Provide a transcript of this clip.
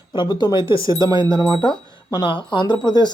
ప్రభుత్వం అయితే సిద్ధమైందనమాట. మన ఆంధ్రప్రదేశ్.